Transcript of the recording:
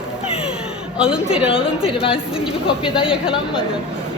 Alın teri, alın teri. Ben sizin gibi kopyadan yakalanmadım.